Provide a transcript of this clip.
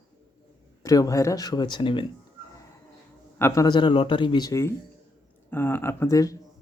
প্রিয় ভাইরা, শুভেচ্ছা নেবেন। আপনারা যারা লটারি বিজয়ী, আপনাদের।